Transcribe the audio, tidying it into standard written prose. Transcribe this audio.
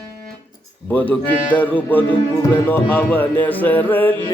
ಬದುಕಿದ್ದರು ಬದುಕುವೆನೋ ಅವನೆಸರಲ್ಲಿ.